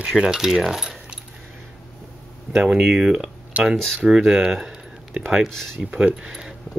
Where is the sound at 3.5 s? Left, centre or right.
Right.